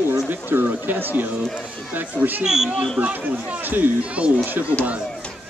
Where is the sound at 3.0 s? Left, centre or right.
Right.